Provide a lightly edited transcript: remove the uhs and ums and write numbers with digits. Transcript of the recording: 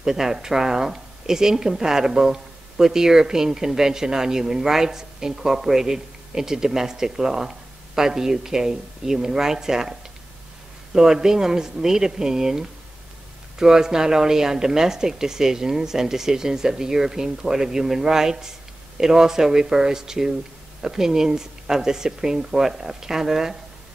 Without trial is incompatible with the European Convention on Human Rights incorporated into domestic law by the UK Human Rights Act. Lord Bingham's lead opinion draws not only on domestic decisions and decisions of the European Court of Human Rights, it also refers to opinions of the Supreme Court of Canada,